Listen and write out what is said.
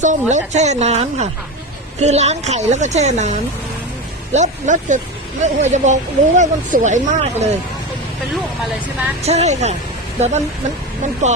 ส้มแล้วแช่น้ำค่ะ คือล้างไข่แล้วก็แช่น้ำแล้วจะไม่โอ้ยจะบอกรู้ว่ามันสวยมากเลย เป็นลูกออกมาเลยใช่ไหม ใช่ค่ะแต่มันปอก